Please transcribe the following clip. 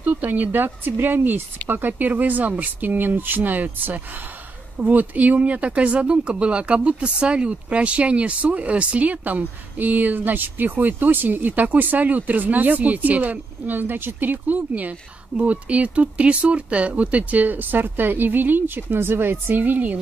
Тут они до октября месяца, пока первые заморозки не начинаются. Вот, и у меня такая задумка была, как будто салют, прощание с летом, и, значит, приходит осень, и такой салют разноцветия. Я купила, значит, три клубня, вот, и тут три сорта, вот эти сорта Эвелинчик называется, Эвелин.